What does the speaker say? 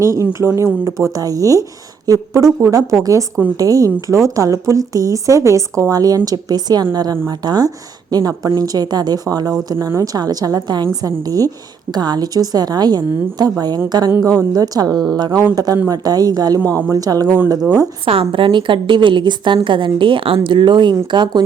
ఇంట్లోనే ఉండిపోతాయి. ఎప్పుడు కూడా పొగేసుకుంటే ఇంట్లో తలుపులు తీసే వేసుకోవాలి అని చెప్పేసి అన్నారనమాట. నేను అప్పటి నుంచి అయితే అదే ఫాలో అవుతున్నాను. చాలా చాలా thanks అండి. గాలి చూసారా ఎంత భయంకరంగా ఉందో, చల్లగా ఉంటుంది అనమాట. ఈ గాలి మామూలు చల్లగా ఉండదు. సాంబ్రాణి కడ్డీ వెలిగిస్తాను కదండి, అందులో ఇంకా